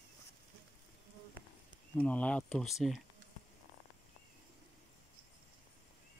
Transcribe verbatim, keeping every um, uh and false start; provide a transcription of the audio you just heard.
Nó lại auto xe.